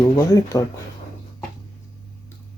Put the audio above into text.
Ваги, так.